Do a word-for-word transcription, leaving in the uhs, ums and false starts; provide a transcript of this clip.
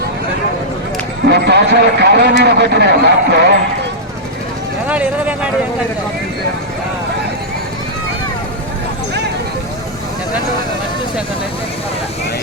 మీ పాఠశాల కాలువ మీద కొట్టిన బాక్లో. Second, first, second అయితే.